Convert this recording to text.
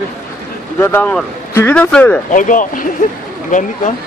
Bir de ben varım. Kimi de söyle. Aga. Güvenlik lan.